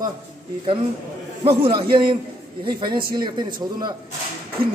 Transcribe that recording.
I kan hma hunah hianin hei financial year te ni chho dawn a thil.